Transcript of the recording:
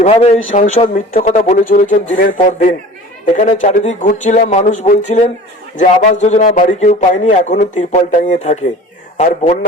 এভাবে এই সাংসদ মিথ্যা কথা বলে চলেছেন দিনের পর দিন। এখানে চারিদিক ঘুরছিলাম, মানুষ বলছিলেন যে আবাস যোজনা বাড়ি কেউ পায়নি, এখনো তিরপল টাঙিয়ে থাকে। আর বন্যা।